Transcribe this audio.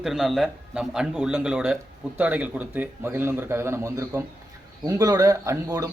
திருநாளில் நம் அன்பு உள்ளங்களோட புத்தாடைகள் கொடுத்து மகிழணுங்கிறதுக்காக தான் நம்ம வந்திருக்கோம். உங்களோட அன்போடும்.